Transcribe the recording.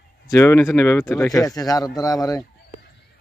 যেভাবে নিয়েছেন এভাবে রেখে আছে। আর দ্বারা আমারে।